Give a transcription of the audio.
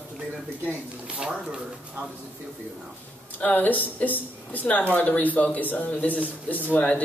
After the Olympic Games, is it hard or how does it feel for you now? It's not hard to refocus. This is what I do.